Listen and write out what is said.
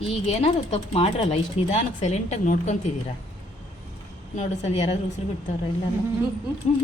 ಈಗ ಏನಾದರೂ ತಪ್ಪು ಮಾಡ್ರಲ್ಲ, ಇಷ್ಟು ನಿಧಾನಕ್ಕೆ ಸೈಲೆಂಟಾಗಿ ನೋಡ್ಕೊತಿದ್ದೀರಾ. ನೋಡು ಸಂಜೆ ಯಾರಾದರೂ ಉಸಿರು ಬಿಡ್ತಾರ ಇಲ್ಲ.